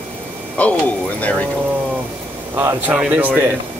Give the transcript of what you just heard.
Oh, and there we go. Oh, the trout missed it.